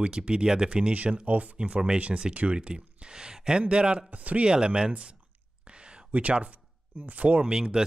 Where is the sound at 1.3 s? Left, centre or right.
Right.